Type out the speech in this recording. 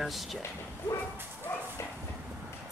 Jet.